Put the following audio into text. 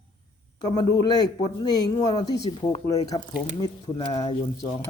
ก็มาดูเลขปลดหนี้งวดวันที่ 16 เลยครับผมมิถุนายน